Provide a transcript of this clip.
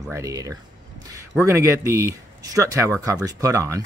Radiator. We're going to get the strut tower covers put on.